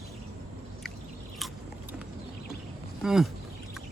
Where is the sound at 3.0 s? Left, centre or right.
Centre.